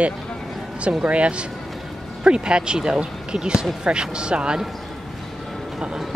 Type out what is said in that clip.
Some grass. Pretty patchy though. Could use some fresh sod. But